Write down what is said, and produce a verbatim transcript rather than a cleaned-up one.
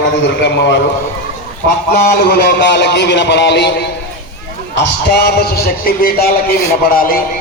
దుర్గమ్మ వారు పద్నాలుగు లోకాలకి వినపడాలి, అష్టాదశ శక్తి పీఠాలకి వినపడాలి.